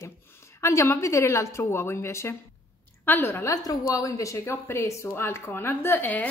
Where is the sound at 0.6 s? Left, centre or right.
Left.